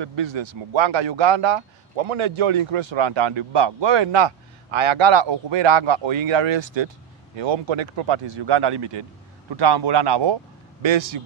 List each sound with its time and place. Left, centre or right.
0.0 s a man's voice: right